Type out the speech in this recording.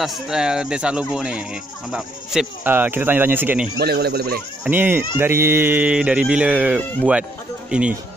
Desa Lubuk nih, mantap. Sip, kita tanya-tanya sikit nih. Boleh, boleh, boleh, boleh. Ini dari bila buat ini?